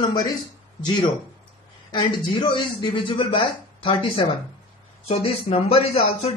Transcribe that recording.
Number is 0 and 0 is divisible by 37. So this number is also